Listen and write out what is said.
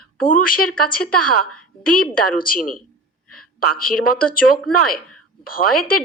পুরুষের কাছে তাহা দীপ দারুচিনি। পাখির মতো চোখ নয়, ভয়েতে।